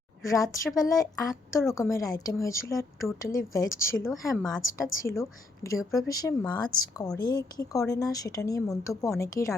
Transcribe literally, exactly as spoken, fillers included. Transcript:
রাত্রেবেলায় এত রকমের আইটেম হয়েছিল আর টোটালি ভেজ ছিল। হ্যাঁ, মাছটা ছিল। গৃহপ্রবেশে মাছ করে কি করে না সেটা নিয়ে মন্তব্য অনেকেই।